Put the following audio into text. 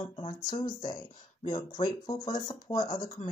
On Tuesday. We are grateful for the support of the community.